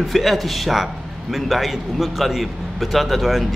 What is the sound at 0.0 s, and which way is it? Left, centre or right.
A man's voice, centre.